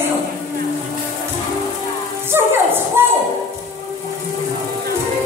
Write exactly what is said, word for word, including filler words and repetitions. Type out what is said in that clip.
这叫错。